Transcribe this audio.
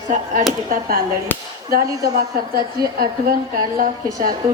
अडकिता तांदळी. झाली जमा खर्चाची आठवण, काढला खिशातून.